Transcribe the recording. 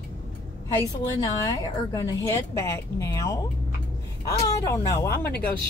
Hazel and I are going to head back now. I don't know. I'm going to go.